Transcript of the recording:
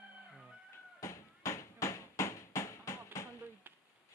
うん。あ、サンドイッチ。